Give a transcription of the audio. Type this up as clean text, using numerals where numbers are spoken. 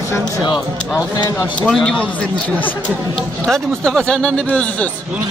Yok, 6 el açtık. Onun gibi oldu senin işin. Hadi Mustafa, senden de bir özlü söz.